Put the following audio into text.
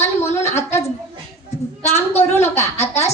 म्हणून आताच काम करू नका. आता.